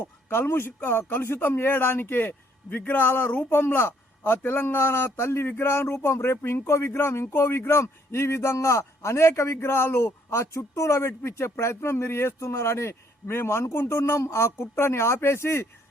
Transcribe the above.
కలుషితం చేయడానికి విగ్రహాల రూపంలో ఆ తెలంగాణ తల్లి విగ్రహం రూపం, రేపు ఇంకో విగ్రహం, ఇంకో విగ్రహం, ఈ విధంగా అనేక విగ్రహాలు ఆ చుట్టూరా పెట్టించే ప్రయత్నం మీరు చేస్తున్నారని మేము అనుకుంటున్నాం. ఆ కుట్రని ఆపేసి.